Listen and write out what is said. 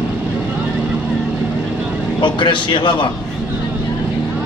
Okres Jihlava.